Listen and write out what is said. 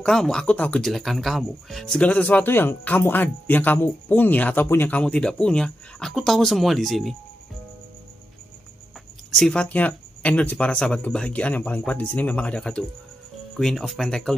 Kamu, aku tahu kejelekan kamu. Segala sesuatu yang kamu punya ataupun yang kamu tidak punya, aku tahu semua di sini. Sifatnya energi para sahabat kebahagiaan yang paling kuat di sini memang ada kartu Queen of Pentacle.